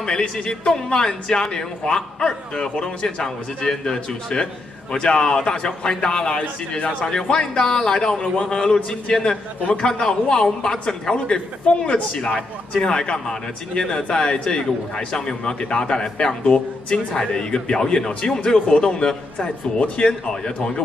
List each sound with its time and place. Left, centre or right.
0.5 s a man's voice: centre
7.1 s speech: centre